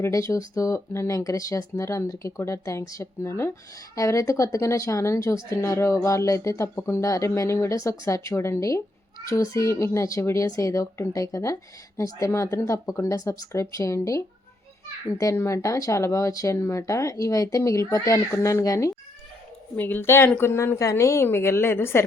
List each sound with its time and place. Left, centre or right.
0.1 s speech: left
15.2 s speech: left
18.3 s speech: left
19.7 s a woman's voice: left
21.0 s a woman's voice: left